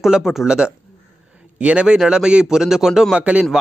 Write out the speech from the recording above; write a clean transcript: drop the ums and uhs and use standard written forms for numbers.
மேற்கொள்ளப்பட்டுள்ளது. எனவே நிலைமையை புரிந்து கொண்டு மக்களின்